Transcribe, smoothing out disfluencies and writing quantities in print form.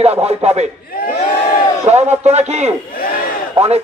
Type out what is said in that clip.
ভয় পাবে। সহমত নাকি? অনেক।